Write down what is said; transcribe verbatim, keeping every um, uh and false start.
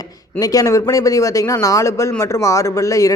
இன்றைக்கான விற்பனை பதிவு பார்த்தீங்கன்னா நாலு பல் மற்றும் ஆறு பல்ல இரண்டு.